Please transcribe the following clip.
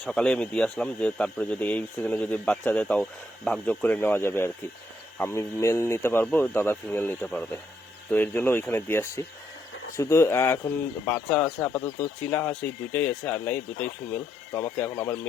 সকালে আমি দিয়ে আসলাম যে তারপরে যদি এই সিজনে যদি বাচ্চা দেয় তাও ভাগযোগ করে নেওয়া যাবে আর কি। আমি মেল নিতে পারবো, দাদা ফিমেল নিতে পারবে। তো এর জন্য ওইখানে দিয়ে আসছি। শুধু এখন বাচ্চা আছে আপাতত চীনা হাঁস এই দুইটাই আছে, আর নাই, দুটাই ফিমেল। তো আমাকে এখন আমার।